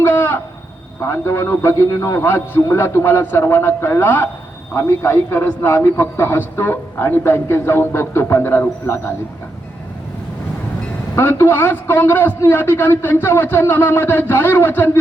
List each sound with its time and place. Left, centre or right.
0.0 s a sound: left
1.0 s a man's voice: left
11.1 s a man's voice: left